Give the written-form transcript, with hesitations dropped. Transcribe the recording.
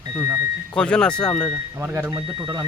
না পাইছি। কয়জন আছে আপনারা? আমার গাড়ির মধ্যে টোটাল আমি।